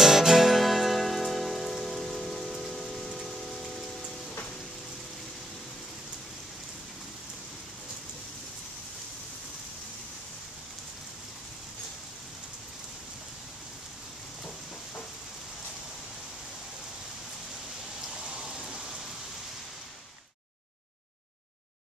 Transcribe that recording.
(no speech)